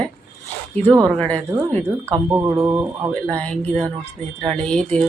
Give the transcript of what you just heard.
ಇದು ಹೊರಗಡೆದು, ಇದು ಕಂಬಗಳು ಅವೆಲ್ಲ ಹೆಂಗಿದೆ ನೋಡಿ ಸ್ನೇಹಿತರೆ, ಹಳೇ.